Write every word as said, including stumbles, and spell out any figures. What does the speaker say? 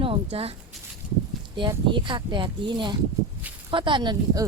น้องจ้ะ แดดดีคักแดดดีเนี่ย เพราะแต่นั้นเออ